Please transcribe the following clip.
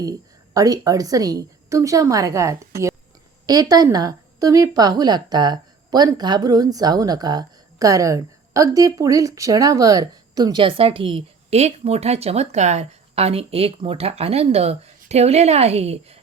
अडीअडचणी तुमच्या मार्गात येताना तुम्ही पाहू लागता, पण घाबरून जाऊ नका, कारण अगदी पुढील क्षणावर तुमच्यासाठी एक मोठा चमत्कार आणि एक मोठा आनंद ठेवलेला आहे.